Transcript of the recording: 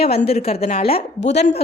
வந்திருக்கிறதுனால புதன்.